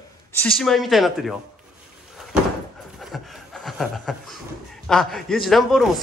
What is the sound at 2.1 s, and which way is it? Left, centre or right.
Door, centre.